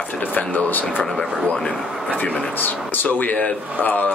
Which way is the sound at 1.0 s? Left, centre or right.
Left.